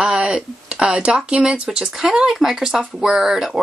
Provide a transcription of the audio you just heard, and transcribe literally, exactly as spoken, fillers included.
uh, uh, Documents, which is kind of like Microsoft Word or